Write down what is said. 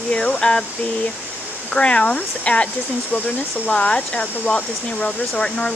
View of the grounds at Disney's Wilderness Lodge at the Walt Disney World Resort in